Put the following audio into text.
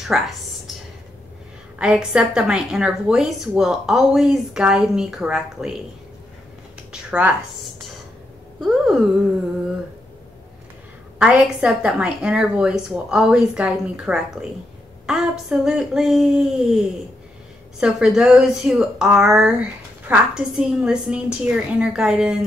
Trust. I accept that my inner voice will always guide me correctly. Trust. Ooh. I accept that my inner voice will always guide me correctly. Absolutely. So for those who are practicing listening to your inner guidance,